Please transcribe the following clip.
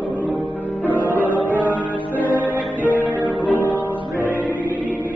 The birthday carols ring.